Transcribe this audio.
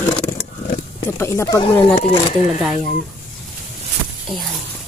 Ito pa, ilapag muna natin yung ating lagayan. Ayan.